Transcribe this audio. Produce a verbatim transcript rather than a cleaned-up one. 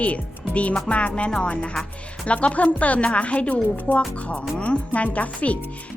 ดีมากๆแน่นอนนะคะ แล้วก็เพิ่มเติมนะคะให้ดูพวกของงานกราฟิก